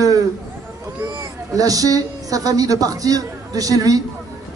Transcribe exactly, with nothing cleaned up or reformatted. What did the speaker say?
De lâcher sa famille, de partir de chez lui.